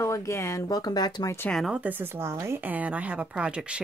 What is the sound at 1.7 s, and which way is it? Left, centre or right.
Speech, right.